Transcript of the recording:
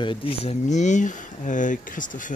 Des amis, Christopher.